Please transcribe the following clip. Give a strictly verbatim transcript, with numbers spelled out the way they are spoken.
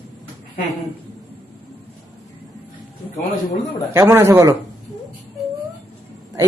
তুমি কেমন আছো বলো তো বেটা? কেমন আছে বলো?